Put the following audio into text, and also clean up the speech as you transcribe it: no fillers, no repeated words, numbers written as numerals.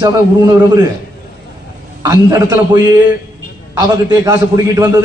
உருவனவர் அவரு. அந்த இடத்துல போய் அவகிட்டே காசை புடுங்கிட்டு வந்தது.